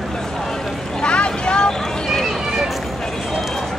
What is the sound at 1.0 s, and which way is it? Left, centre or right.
Vehicle, left.